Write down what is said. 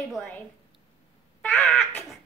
Beyblade. Ah!